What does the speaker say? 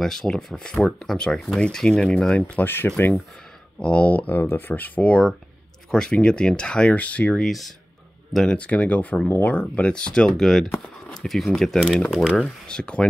I sold it for $19.99 plus shipping, all of the first four. Of course, if you can get the entire series, then it's going to go for more, but it's still good if you can get them in order sequentially.